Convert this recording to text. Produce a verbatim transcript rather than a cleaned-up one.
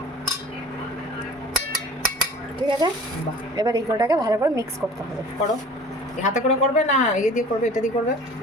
ঠিক আছে। বাহ। এবার এইগুলোটাকে ভালো করে মিক্স করতে হবে। করো। হাতে করে করবে না ইয়ে দিয়ে করবে, এটা দিয়ে করবে?